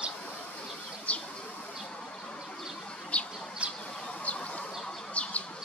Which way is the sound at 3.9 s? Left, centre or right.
Left.